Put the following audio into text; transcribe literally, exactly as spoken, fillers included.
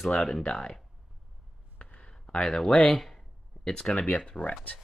Out and die. Either way, it's gonna be a threat.